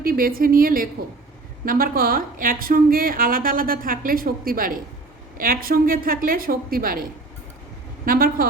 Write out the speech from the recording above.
বেছে নিয়ে লেখো। নাম্বার ক, একসঙ্গে আলাদা আলাদা থাকলে শক্তি বাড়ে। একসঙ্গে থাকলে শক্তি বাড়ে। নাম্বার খ।